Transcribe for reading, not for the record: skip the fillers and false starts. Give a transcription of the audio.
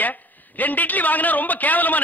ரெண்டு இட்லி வாங்கினா ரொம்ப கேவலமா.